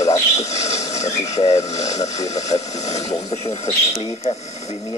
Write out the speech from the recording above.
Wasser. Das ist natürlich etwas Wunderschönes, das Gleiche wie wir.